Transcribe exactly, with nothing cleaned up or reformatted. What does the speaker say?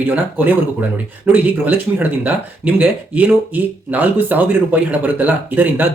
ವಿಡಿಯೋನ ಕೊನೆವರೆಗೂ ಕೂಡ ನೋಡಿ. ನೋಡಿ, ಇಲ್ಲಿ ಗೃಹಲಕ್ಷ್ಮಿ ಹಣದಿಂದ ನಿಮ್ಗೆ ಏನು ಈ ನಾಲ್ಕು ಸಾವಿರ ರೂಪಾಯಿ ಹಣ ಬರುತ್ತಲ್ಲ, ಇದರಿಂದ.